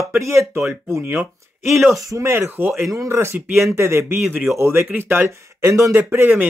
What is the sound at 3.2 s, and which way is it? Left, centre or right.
Speech, right.